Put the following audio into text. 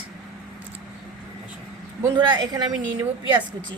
বন্ধুরা, এখানে আমি নিয়ে নেব পেঁয়াজ কুচি।